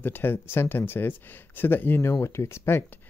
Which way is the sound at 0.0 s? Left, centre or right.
Left.